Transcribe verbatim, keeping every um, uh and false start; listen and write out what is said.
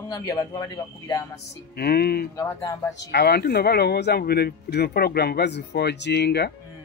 Ngambye abantu babadde bakubira amasimu Mm. nga bagamba ki? Abantu no balowooza mbu bino zino program baziforginga. Mm.